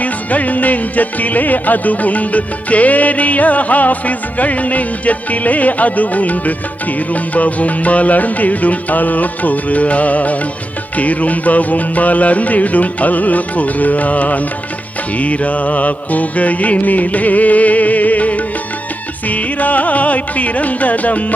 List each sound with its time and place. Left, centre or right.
0.0 s music: left